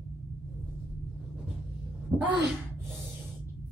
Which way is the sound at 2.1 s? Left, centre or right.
Centre.